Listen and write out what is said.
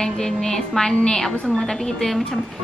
Jenis manik apa semua, tapi kita macam.